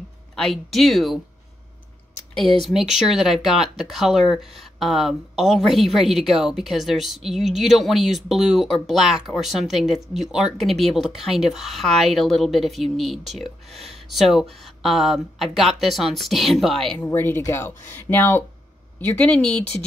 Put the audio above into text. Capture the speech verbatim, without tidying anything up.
I do is make sure that I've got the color um, already ready to go, because there's you, you don't wanna use blue or black or something that you aren't gonna be able to kind of hide a little bit if you need to. So, um, I've got this on standby and ready to go. Now you're gonna need to